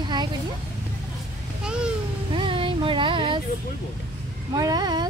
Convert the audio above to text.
High কৈ দিয়া। High, মই ৰাজ, মই ৰাজ।